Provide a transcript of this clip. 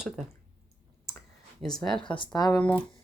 Бачите? І зверху ставимо.